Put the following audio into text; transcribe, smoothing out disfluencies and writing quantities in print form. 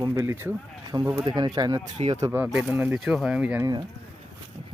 বোম্বে লিচু, সম্ভবত এখানে চায়না 3 অথবা বেদানা লিচু হয়, আমি জানি না।